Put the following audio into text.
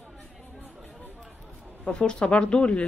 ففرصة برضو.